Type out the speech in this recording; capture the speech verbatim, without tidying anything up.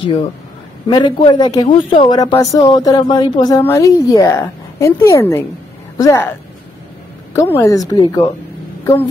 Me recuerda que justo ahora pasó otra mariposa amarilla. ¿Entienden? O sea, ¿cómo les explico?